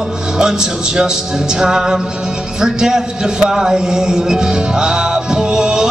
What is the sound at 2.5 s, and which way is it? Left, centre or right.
A man's voice, centre.